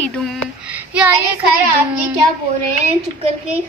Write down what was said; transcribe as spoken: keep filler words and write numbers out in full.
खरीदूं या ये सर आप ये क्या बोल रहे हैं? चुप करके।